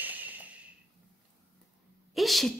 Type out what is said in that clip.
É che